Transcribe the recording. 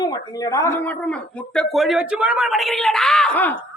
கொட்டுறீங்களேடா. முட்டை கோழி வச்சு மழை மழை படிக்கிறீங்களேடா.